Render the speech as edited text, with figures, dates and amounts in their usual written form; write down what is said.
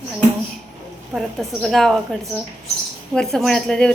आणि परत तसंच गावाकडचं वरचं मळ्यातलं देव.